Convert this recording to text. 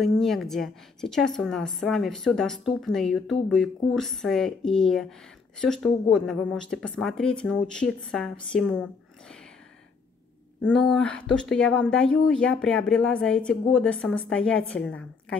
Негде. Сейчас у нас с вами все доступно, и YouTube, и курсы, и все что угодно вы можете посмотреть, научиться всему. Но то, что я вам даю, я приобрела за эти годы самостоятельно.